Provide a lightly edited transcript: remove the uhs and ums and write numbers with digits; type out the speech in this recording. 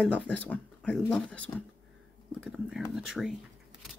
I love this one. I love this one. Look at them there in the tree.